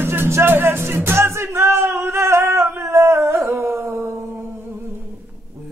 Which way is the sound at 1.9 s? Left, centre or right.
Right.